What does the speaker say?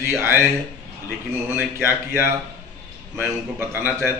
जी आए हैं, लेकिन उन्होंने क्या किया मैं उनको बताना चाहता।